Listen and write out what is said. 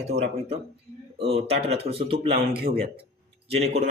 तोवर आपण इथं ताटाला थोडंसं तूप लावून घेऊयात, जेणेकरून.